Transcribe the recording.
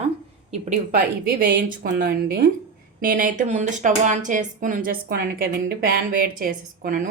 ఇప్పుడు ఇవి వేయించుకుందామండి. నేనైతే ముందు స్టవ్ ఆన్ చేసుకుని ఉంచేసుకున్నాను కదండి, ప్యాన్ వేడి చేసేసుకున్నాను.